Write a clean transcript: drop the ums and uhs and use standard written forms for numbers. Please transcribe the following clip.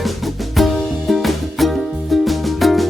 (no speech)